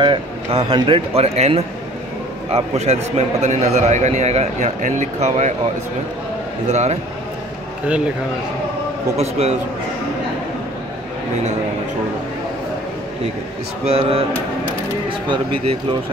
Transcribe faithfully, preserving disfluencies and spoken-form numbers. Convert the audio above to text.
Hundred और N, आपको शायद इसमें पता नहीं नज़र आएगा नहीं आएगा, यहाँ एन लिखा हुआ है और इसमें नज़र आ रहा है, किधर लिखा हुआ है? फोकस पे नहीं नज़र आ रहा, छोड़ दो, ठीक है। इस पर इस पर भी देख लो।